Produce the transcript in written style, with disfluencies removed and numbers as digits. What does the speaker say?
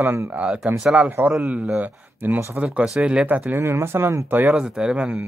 كمثال على الحوار المواصفات القياسية اللي هي بتاعت ال union، مثلا طيارة زي تقريبا.